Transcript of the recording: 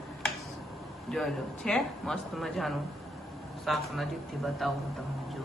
જોઈ લો, છે મસ્ત મજાનું શાક. નજીકથી બતાવું હું તમને, જો.